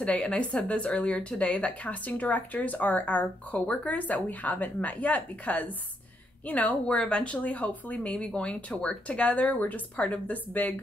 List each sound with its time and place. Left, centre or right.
0.0 s a woman's voice: left
9.9 s speech: centre
10.2 s a woman's voice: left